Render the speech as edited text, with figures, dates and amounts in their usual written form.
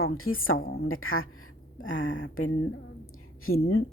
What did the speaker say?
องที่2นะคะ เป็น หิน